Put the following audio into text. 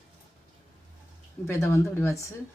இப்போ இதை வந்து இப்படி வச்சு.